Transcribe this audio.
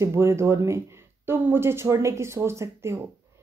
बुरे दौर में तुम मुझे छोड़ने की सोच सकते हो।